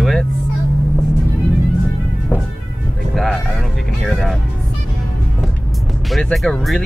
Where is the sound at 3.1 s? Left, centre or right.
Centre.